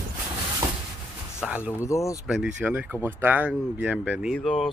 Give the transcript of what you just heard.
Saludos, bendiciones, ¿cómo están? Bienvenidos.